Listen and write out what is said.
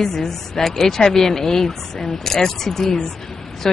Diseases like HIV and AIDS and STDs. So